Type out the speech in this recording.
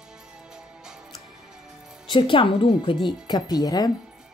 Cerchiamo dunque di capire